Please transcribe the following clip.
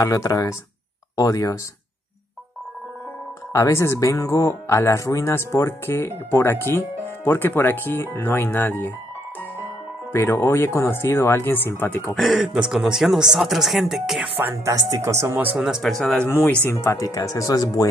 Otra vez. Oh, Dios. A veces vengo a las ruinas porque por aquí no hay nadie. Pero hoy he conocido a alguien simpático. Nos conoció a nosotros, gente. ¡Qué fantástico! Somos unas personas muy simpáticas. Eso es bueno.